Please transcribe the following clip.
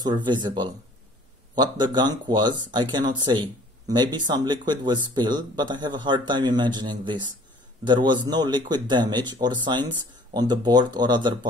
Were visible. What the gunk was, I cannot say. Maybe some liquid was spilled, but I have a hard time imagining this. There was no liquid damage or signs on the board or other parts.